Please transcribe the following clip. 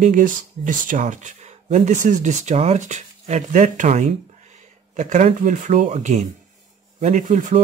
Is discharged. When this is discharged, at that time the current will flow again. When it will flow